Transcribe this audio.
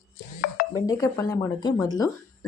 ಬೆಂಡೆಕಾಯಿ ಪಲ್ಯ ಮಾಡೋಕ್ಕೆ ಮೊದಲು.